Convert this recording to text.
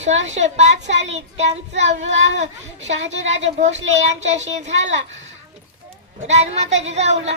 1605 साली त्यांचा विवाह शहाजीराजे भोसले यांच्याशी झाला. राजमाता जिजाऊ.